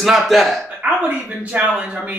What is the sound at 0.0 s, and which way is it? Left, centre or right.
Speech, centre.